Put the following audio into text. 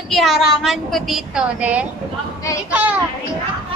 Giharangan ko dito, de. Ito.